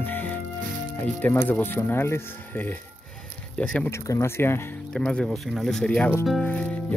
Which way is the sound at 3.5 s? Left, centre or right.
Centre.